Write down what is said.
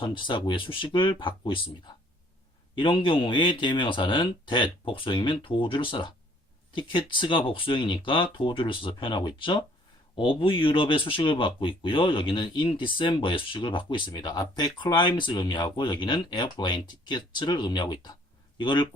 전치사구의 수식을 받고 있습니다. 이런 경우에 대명사는 that 복수형이면 those를 써라. Tickets가 복수형이니까 those를 써서 표현하고 있죠. of Europe의 수식을 받고 있고요. 여기는 in December의 수식을 받고 있습니다. 앞에 climbs를 의미하고 여기는 airplane tickets를 의미하고 있다. 이거를